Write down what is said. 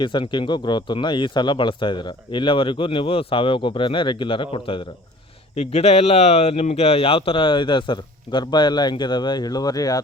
Kisan king ಗ್ರೋತನ್ನು ಈ ಸಲ ಬಳಸ್ತಾ ಇದ್ದೀರಾ. ಇಲ್ಲಿವರೆಗೂ ನೀವು ಸಾವಯವ ಗೊಬ್ಬರನೇ ರೆಗ್ಯುಲರಾಗಿ ಕೊಡ್ತಾ ಇದ್ದೀರಾ. ಈ ಗಿಡ ಎಲ್ಲ ನಿಮಗೆ ಯಾವ ಥರ ಇದೆ ಸರ್? ಗರ್ಭ ಎಲ್ಲ ಹೆಂಗಿದಾವೆ? ಇಳುವರಿ ಯಾವ